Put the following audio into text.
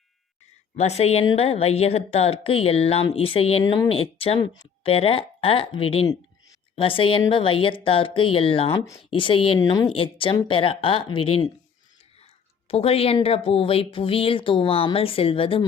வசையென்ப வையகத்தார்க்கு எல்லாம் இசையென்னும் எச்சம் பெறஅ விடின். வசையென்ப வையத்தார்க்கு எல்லாம் இசையென்னும் எச்சம் பெறஆ விடின். புகழ் என்ற பூவைப் புவியில் தூவாமல் செல்வது.